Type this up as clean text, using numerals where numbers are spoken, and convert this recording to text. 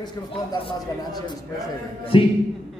¿Crees que nos puedan dar más ganancias después de Sí.